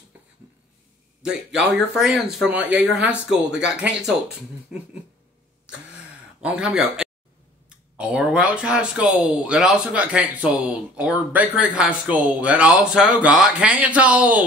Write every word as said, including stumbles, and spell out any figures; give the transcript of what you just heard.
They, all your friends from uh, yeah, your high school that got canceled. Long time ago. Or Welch High School that also got canceled. Or Big Creek High School that also got canceled.